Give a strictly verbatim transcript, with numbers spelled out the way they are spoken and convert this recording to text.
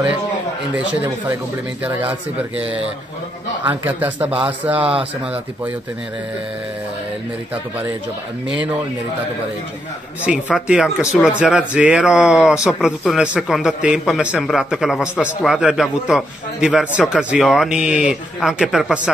E invece devo fare i complimenti ai ragazzi perché anche a testa bassa siamo andati poi a ottenere il meritato pareggio, almeno il meritato pareggio. Sì, infatti anche sullo zero a zero, soprattutto nel secondo tempo, mi è sembrato che la vostra squadra abbia avuto diverse occasioni anche per passare.